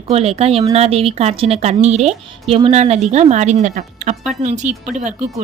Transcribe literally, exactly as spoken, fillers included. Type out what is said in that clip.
తట్టుకోలేక యమునాదేవి కార్చిన కన్నీరే యమునా నదిగా మారిందట. అప్పటి నుంచి ఇప్పటి వరకు.